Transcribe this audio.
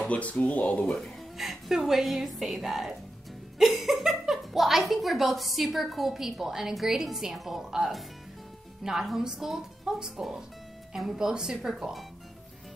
Public school all the way. The way you say that. Well, I think we're both super cool people and a great example of not homeschooled, homeschooled. And we're both super cool.